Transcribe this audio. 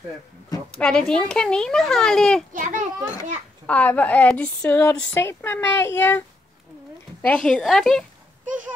Er det dine kaniner, Harley? Ja, hvad er det der? Ej, hvor er de søde. Har du set dem, Amalie? Hvad hedder de? Det.